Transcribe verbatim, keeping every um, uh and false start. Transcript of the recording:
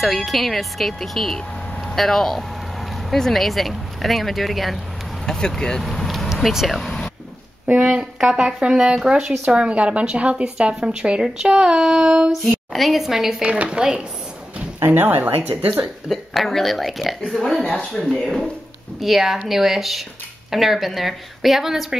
So you can't even escape the heat at all. It was amazing. I think I'm gonna do it again. I feel good. Me too. We went, got back from the grocery store and we got a bunch of healthy stuff from Trader Joe's. I think it's my new favorite place. I know, I liked it. This, I really like it. Is the one in Ashland new? Yeah, newish. I've never been there. We have one that's pretty